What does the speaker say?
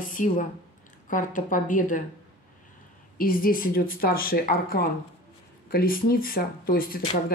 Сила, карта победы. И здесь идет старший аркан колесница, то есть это когда